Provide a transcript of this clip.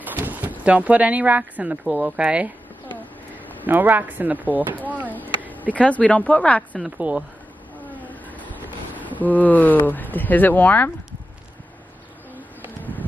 Don't put any rocks in the pool, okay? No rocks in the pool. Why? Because we don't put rocks in the pool. Why? Ooh, is it warm?